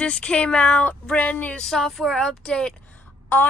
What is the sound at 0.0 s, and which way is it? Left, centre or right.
Speech, centre.